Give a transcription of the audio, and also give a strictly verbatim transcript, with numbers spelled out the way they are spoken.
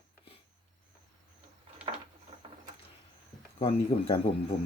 ก้อนนี้ก็เหมือนกันผมผม